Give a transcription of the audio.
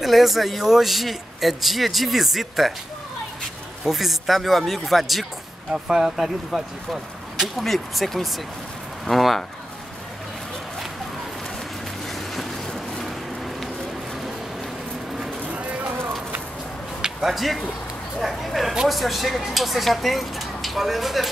Beleza, e hoje é dia de visita. Vou visitar meu amigo Vadico, a alfaiataria do Vadico. Olha, vem comigo pra você conhecer. Vamos lá. Vadico, é aqui mesmo. Se eu chego aqui, você já tem.